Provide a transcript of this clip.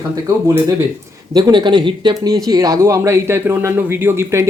এখান থেকেও বলে দেবে। দেখুন, এখানে হিট টেপ নিয়েছি। এর আগেও আমরা এই টাইপের অন্যান্য ভিডিও গিফট।